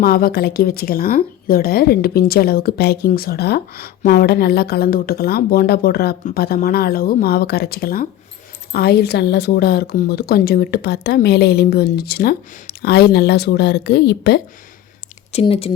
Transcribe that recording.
மாவை கலக்கி வச்சுக்கலாம். இதோட 2 பிஞ்சு அளவுக்கு பேக்கிங் சோடா மாவோட நல்லா கலந்து விட்டுக்கலாம். போண்டா போடுற பதமான அளவு மாவை கரைச்சிக்கலாம். ஆயில் நல்லா சூடாக இருக்கும்போது கொஞ்சம் விட்டு பார்த்தா மேலே எலும்பி வந்துச்சுன்னா ஆயில் நல்லா சூடாக இருக்குது. இப்போ சின்ன சின்ன.